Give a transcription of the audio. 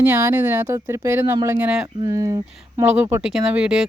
ഞാനിതിനകത്ത് ഒത്തിരി പേര് നമ്മളിങ്ങനെ മുളക് പൊട്ടിക്കുന്ന വീഡിയോ.